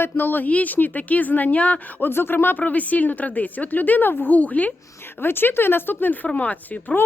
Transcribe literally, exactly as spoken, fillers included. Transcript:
Етнологічні такі знання, от зокрема про весільну традицію. От людина в гуглі вичитує наступну інформацію про.